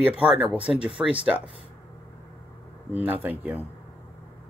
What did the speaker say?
Be a partner. We'll send you free stuff. No, thank you.